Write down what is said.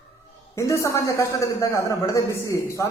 ಹಿಂದೂ ಸಮಾಜ ಕಷ್ಟದಲ್ಲಿದ್ದಾಗ ಅದನ್ನು ಬಡದೆಬ್ಬಿಸಿ.